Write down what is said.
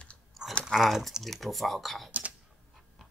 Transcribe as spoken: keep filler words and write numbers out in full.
and add the profile card.